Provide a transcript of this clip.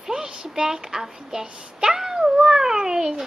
Flashback of the Star Wars.